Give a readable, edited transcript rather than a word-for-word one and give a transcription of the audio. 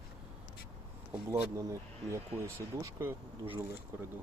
Обладнаний м'якою сидушкою, дуже легко редагувати.